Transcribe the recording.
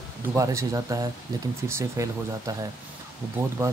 दोबारा से जाता है, लेकिन फिर से फेल हो जाता है। वो बहुत बार।